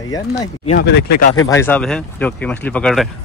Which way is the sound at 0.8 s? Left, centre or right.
Left.